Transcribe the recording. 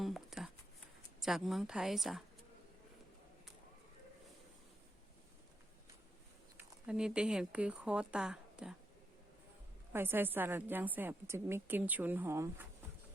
จ้ะ จากเมืองไทยจ้ะ อันนี้ที่เห็นคือคอตาจ้ะ ไปใส่สลัดอย่างแซ่บจะมีกลิ่นฉุนหอม